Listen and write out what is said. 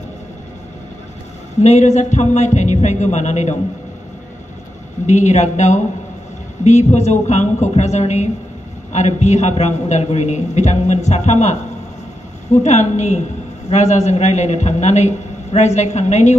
2003 मायथाइनिफ्राय गोमानानै दं। बि इरागदाव, बि फोजौखां क'क्राझारनि आरो बि हाब्रां उदालगुरिनि बिथांमोन साथामा भुटाननि राजाजों रायज्लायनो थांनानै रायज्लायखांनायनि।